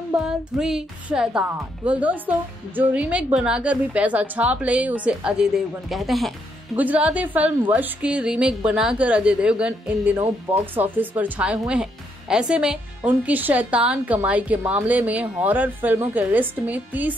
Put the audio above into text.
Number 3 शैतान। Well दोस्तों, जो रीमेक बनाकर भी पैसा छाप ले उसे अजय देवगन कहते हैं। गुजराती फिल्म वश की रीमेक बनाकर अजय देवगन इन दिनों बॉक्स ऑफिस पर छाए हुए हैं। ऐसे में उनकी शैतान कमाई के मामले में हॉरर फिल्मों के लिस्ट में